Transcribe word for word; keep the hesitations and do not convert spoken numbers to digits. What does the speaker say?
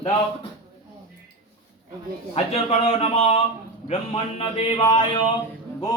দাও, হাত জোড় করো। নম ব্রহ্মণ্য দেবায় গো।